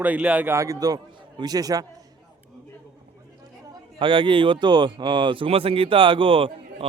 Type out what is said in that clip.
ಕೂಡ ಇಲ್ಲೇ ಆಗಿದ್ದು ವಿಶೇಷ. ಹಾಗಾಗಿ ಇವತ್ತು ಸುಗಮ ಸಂಗೀತ ಹಾಗೂ.